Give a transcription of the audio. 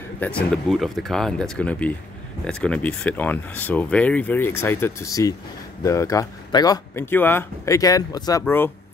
That's in the boot of the car, and that's gonna be fit on. So very, very excited to see the car. Taigo, thank you. Hey Ken, what's up, bro?